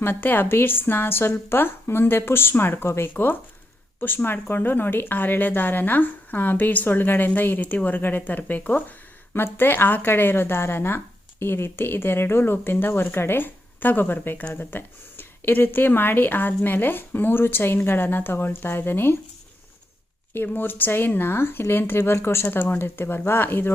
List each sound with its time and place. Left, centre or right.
0.0 s a woman's voice: left
20.3 s a woman's voice: left